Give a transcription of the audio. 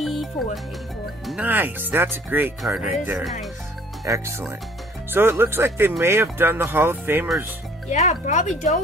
84. 84. Nice. That's a great card right there. Nice. Excellent. So it looks like they may have done the Hall of Famers. Yeah, Bobby Doerr.